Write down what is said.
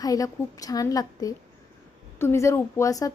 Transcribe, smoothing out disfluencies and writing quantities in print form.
खायला खूप छान लागते. तुम्ही जर उपवासात.